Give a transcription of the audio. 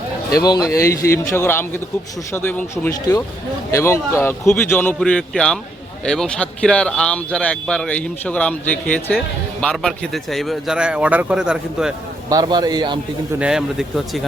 এবং এই হিমসাগর আম কিন্তু খুব সুস্বাদু এবং সুমিষ্টিও এবং খুবই জনপ্রিয় একটি আম। এবং সাতক্ষীরার আম যারা একবার এই হিমসাগর আম যে খেয়েছে বারবার খেতে চায়, যারা অর্ডার করে তারা কিন্তু বারবার এই আমটি কিন্তু নেয়। আমরা দেখতে পাচ্ছি।